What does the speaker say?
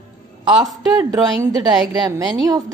After drawing the diagram, many of